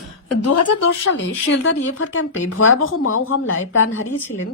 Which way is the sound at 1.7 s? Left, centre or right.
Left.